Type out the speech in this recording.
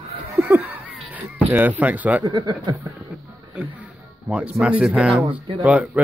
Yeah, thanks, Zach. Mike's massive hands. Right,